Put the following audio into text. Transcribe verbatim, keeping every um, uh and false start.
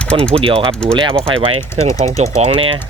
คนผู้เดียวครับดูแลบ่ค่อยไหวเครื่องของเจ้าของแน่